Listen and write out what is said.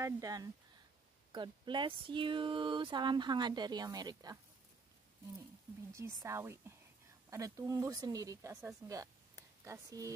Dan God bless you. Salam hangat dari Amerika. Ini biji sawi pada tumbuh sendiri, Kak Sas nggak kasih.